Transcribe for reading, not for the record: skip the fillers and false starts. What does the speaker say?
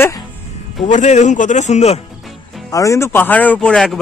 উপর থেকে দেখুন কতটা সুন্দর। আমরা কিন্তু পাহাড়ের উপর।